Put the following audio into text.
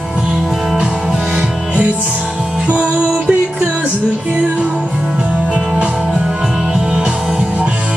It's all because of you.